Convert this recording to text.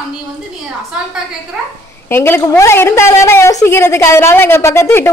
நீ வந்து நீ அசால்ட்டா கேக்குற. எங்களுக்கு மூளை இருந்தா தானே யோசிக்கிறதுக்கு. அதனால எங்க பக்கத்து வீட்டு.